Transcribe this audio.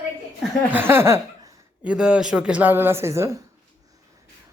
इथं शोकेस लावलेलं असायचं.